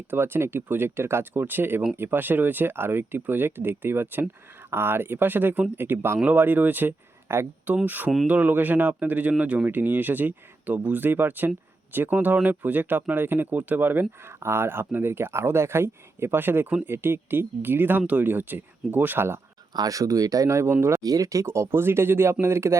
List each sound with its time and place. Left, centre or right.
0.1 s speech: right
19.7 s speech: right